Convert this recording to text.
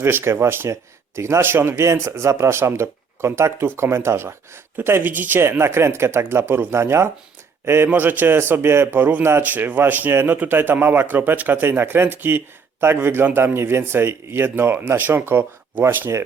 Nadwyżkę właśnie tych nasion, więc zapraszam do kontaktu w komentarzach. Tutaj widzicie nakrętkę tak dla porównania. Możecie sobie porównać właśnie, no tutaj ta mała kropeczka tej nakrętki, tak wygląda mniej więcej jedno nasionko właśnie.